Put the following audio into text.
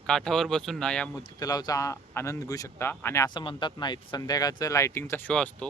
काठावर बसून ना या मोती तलावचा आनंद घेऊ शकता. आणि असं म्हणतात ना, इथं संध्याकाळचं लाइटिंगचा शो असतो.